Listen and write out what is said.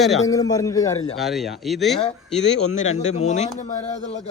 എന്തെങ്കിലും പറഞ്ഞിട്ട് കാര്യമില്ല. കാര്യ ഇത് 1 2 3. മാന്യ മര്യാദയുള്ള.